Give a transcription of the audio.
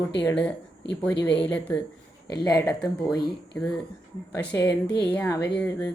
കുട്ടികൾ ഈ പൊരി വെയിലത്ത് എല്ലായിടത്തും പോയി ഇത്. പക്ഷേ എന്ത് ചെയ്യാം, അവർ ഇത്.